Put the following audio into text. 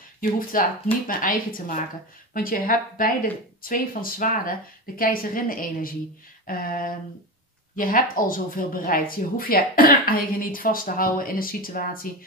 Je hoeft dat niet meer eigen te maken. Want je hebt bij de twee van zwaarden de keizerinnen-energie. Je hebt al zoveel bereikt. Je hoeft je eigen niet vast te houden in een situatie.